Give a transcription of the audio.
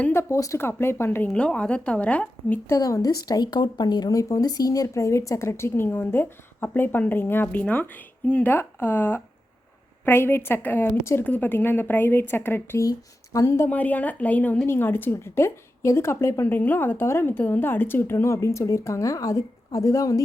எந்த போஸ்ட்டுக்கு அப்ளை பண்ணுறீங்களோ அதை தவிர மித்ததை வந்து ஸ்ட்ரைக் அவுட் பண்ணிடணும். இப்போ வந்து சீனியர் ப்ரைவேட் செக்ரட்டரிக்கு நீங்கள் வந்து அப்ளை பண்ணுறீங்க அப்படின்னா இந்த ப்ரைவேட் மிச்சம் இருக்குது பார்த்திங்கன்னா இந்த ப்ரைவேட் செக்ரட்டரி அந்த மாதிரியான லைனை வந்து நீங்கள் அடித்து விட்டுட்டு எதுக்கு அப்ளை பண்ணுறீங்களோ அதை தவிர மித்ததை வந்து அடித்து விட்டுறணும் அப்படின்னு சொல்லியிருக்காங்க. அதுதான் வந்து.